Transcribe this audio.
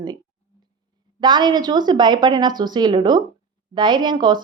దానిని చూసి భయపడిన సుశీలుడు ధైర్యం కోసం.